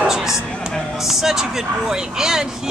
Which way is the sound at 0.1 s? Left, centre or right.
Centre.